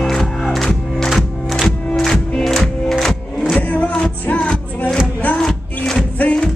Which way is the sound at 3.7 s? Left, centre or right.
Left.